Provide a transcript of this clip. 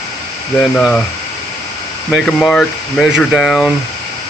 Then make a mark, measure down.